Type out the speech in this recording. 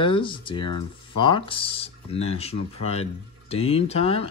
De'Aaron Fox, National Pride Dame Time.